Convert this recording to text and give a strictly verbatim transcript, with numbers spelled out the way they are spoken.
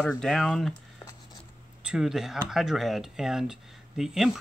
Down to the hydrohead, and the input.